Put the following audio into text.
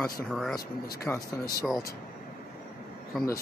Constant harassment, this constant assault from this